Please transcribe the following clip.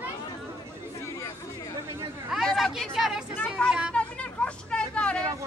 Άσε εκεί ρε στη Συρία. Να μην ερχόσουν εδώ ρε.